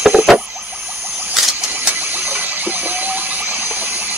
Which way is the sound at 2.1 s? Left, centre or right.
Right.